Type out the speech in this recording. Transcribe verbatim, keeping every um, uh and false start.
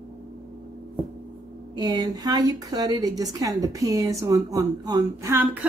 And how you cut it, it just kind of depends on, on, on how I'm cutting.